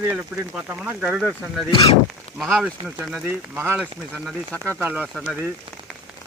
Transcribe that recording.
எப்படின்னு பார்த்தோம்னா கருடர் சன்னதி, மகாவிஷ்ணு சன்னதி, மகாலட்சுமி சன்னதி, சக்கரத்தாழ்வார் சன்னதி.